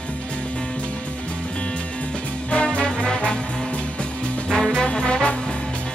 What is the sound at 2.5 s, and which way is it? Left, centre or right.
Music, left.